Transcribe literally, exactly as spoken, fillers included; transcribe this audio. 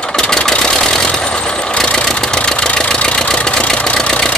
(no speech)